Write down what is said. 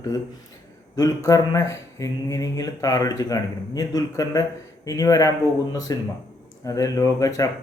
ദുൽഖറിനെ എങ്ങനെയെങ്കിലും താറടിച്ച് കാണിക്കണം. ഇനി ദുൽഖറിന്റെ ഇനി വരാൻ പോകുന്ന സിനിമ, അത് ലോക.